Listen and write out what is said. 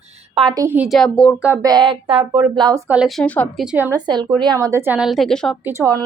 Party হিজাব, বোরকা, bag, তারপর ব্লাউজ কালেকশন সব কিছুই আমরা সেল করি আমাদের চ্যানেল থেকে। সব কিছু।